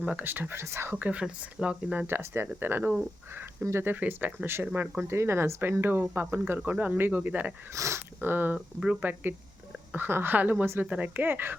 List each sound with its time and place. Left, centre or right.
0.0 s speech: centre
0.3 s speech: right
0.9 s speech: centre
2.0 s a woman's voice: right
7.7 s speech: right
8.2 s a woman's voice: right
8.5 s speech: centre
9.9 s a woman's voice: right